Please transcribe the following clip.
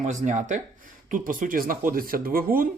Зняти. Тут, по суті, знаходиться двигун.